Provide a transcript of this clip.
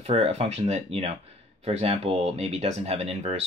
For a function that, you know, for example, maybe doesn't have an inverse.